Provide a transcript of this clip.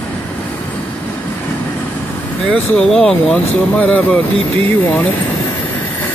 Yeah, this is a long one, so it might have a DPU on it.